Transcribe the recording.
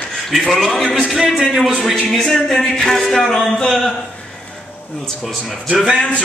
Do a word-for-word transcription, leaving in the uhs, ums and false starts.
Before long it was clear Daniel was reaching his end, and he passed out on the... Well, it's close enough. Divan.